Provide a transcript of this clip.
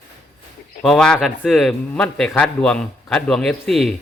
เพราะว่าคันซื้อมันไปขัดดวง ขัดดวง FC